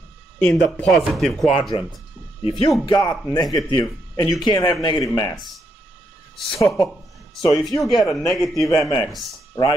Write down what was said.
in the positive quadrant. If you got negative, and you can't have negative mass. So if you get a negative mx, right?